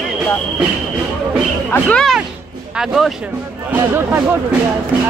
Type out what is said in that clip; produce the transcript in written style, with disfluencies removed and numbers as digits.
À gauche! À gauche. Il y a d'autres à gauche aussi.